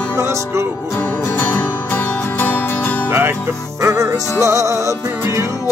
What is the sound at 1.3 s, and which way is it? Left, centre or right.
Music, left.